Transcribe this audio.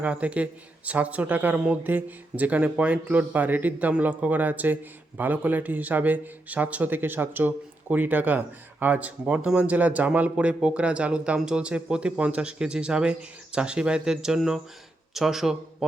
থেকে 700 টাকার মধ্যে, যেখানে পয়েন্ট লোড বা রেডির দাম লক্ষ্য করা যাচ্ছে ভালো কোয়ালিটি হিসাবে 700 থেকে 720 টাকা। আজ বর্ধমান জেলার জামালপুরে পোখরাজ আলুর দাম চলছে প্রতি 50 কেজি হিসাবে চাষি ভাইদের জন্য 600।